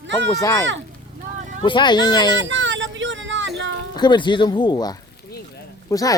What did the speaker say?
ของผู้ชาย ผู้ชายใหญ่ๆ คือเป็นสีชมพูว่ะ ผู้ชาย